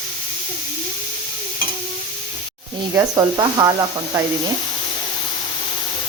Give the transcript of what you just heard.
ಈಗ ಸ್ವಲ್ಪ ಹಾಲು ಹಾಕ್ಕೊತಾ ಇದ್ದೀನಿ.